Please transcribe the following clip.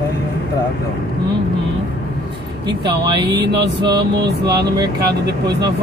Aí a entrada, ó. Uhum. Então, aí nós vamos lá no mercado depois na